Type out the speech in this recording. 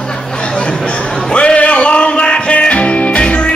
Well, long black hair, big.